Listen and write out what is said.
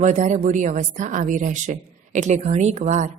વધારે બુરી અવસ્થા આવી રહેશે. એટલે ઘણીક વાર.